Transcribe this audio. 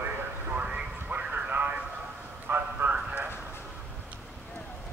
Score 8, Whitaker 9, Hotspur 10.